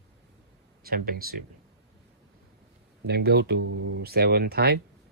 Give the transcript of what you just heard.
Championship. Then go to 7 time.